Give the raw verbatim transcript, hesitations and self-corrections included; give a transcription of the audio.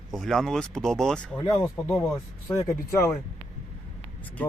Оглянули, сподобалось? Оглянув, сподобалось, все як обіцяли. Скільки?